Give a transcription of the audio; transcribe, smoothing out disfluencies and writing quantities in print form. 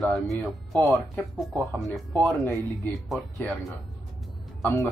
Alamin. Port, képp koo xam ne port ngay liggéey, portière nga, am nga.